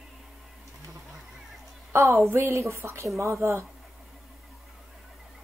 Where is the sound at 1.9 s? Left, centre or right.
Right.